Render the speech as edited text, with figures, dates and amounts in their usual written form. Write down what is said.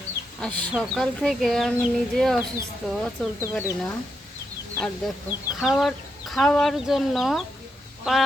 আর সকাল থেকে আমি নিজে অসুস্থ, চলতে পারি না। আর দেখো খাওয়ার জন্য।